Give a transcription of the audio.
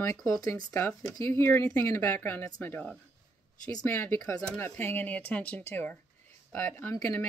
My quilting stuff. If you hear anything in the background, that's my dog. She's mad because I'm not paying any attention to her. But I'm going to